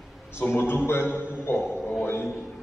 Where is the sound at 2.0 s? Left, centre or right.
Left.